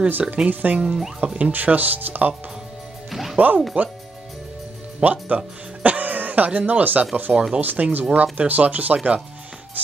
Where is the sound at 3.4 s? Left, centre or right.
Right.